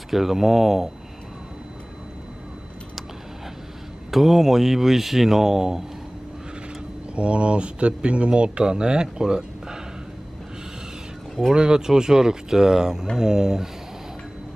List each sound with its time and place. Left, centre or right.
0.1 s speech: centre
4.1 s speech: centre
7.2 s speech: right
11.5 s speech: right